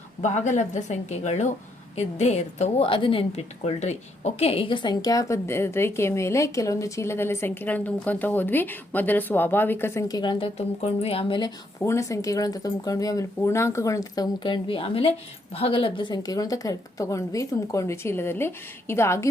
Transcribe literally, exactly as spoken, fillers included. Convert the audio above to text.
ಭಾಗಲಬ್ಧ ಸಂಖ್ಯೆಗಳು ಇದ್ದೇ ಇರ್ತವು, ಅದು ನೆನ್ಪಿಟ್ಕೊಳ್ರಿ. ಓಕೆ, ಈಗ ಸಂಖ್ಯಾ ಪತ್ರಿಕೆ ಮೇಲೆ ಕೆಲವೊಂದು ಚೀಲದಲ್ಲಿ ಸಂಖ್ಯೆಗಳನ್ನು ತುಂಬ್ಕೊಂತ ಹೋದ್ವಿ. ಮೊದಲು ಸ್ವಾಭಾವಿಕ ಸಂಖ್ಯೆಗಳಂತ ತುಂಬ್ಕೊಂಡ್ವಿ, ಆಮೇಲೆ ಪೂರ್ಣ ಸಂಖ್ಯೆಗಳಂತ ತುಂಬ್ಕೊಂಡ್ವಿ, ಆಮೇಲೆ ಪೂರ್ಣಾಂಕಗಳಂತ ತುಂಬ್ಕೊಂಡ್ವಿ, ಆಮೇಲೆ ಭಾಗಲಬ್ಧ ಸಂಖ್ಯೆಗಳು ಅಂತ ಕರ್ ತಗೊಂಡ್ವಿ, ತುಂಬ್ಕೊಂಡ್ವಿ ಚೀಲದಲ್ಲಿ. ಇದಾಗಿ.